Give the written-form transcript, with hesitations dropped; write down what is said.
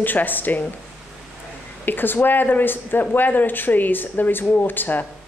Interesting, because where there are trees, there is water.